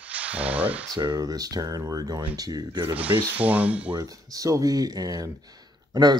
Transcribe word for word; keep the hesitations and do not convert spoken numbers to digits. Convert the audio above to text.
All right, so this turn we're going to go to the base form with Sylvie and, oh no,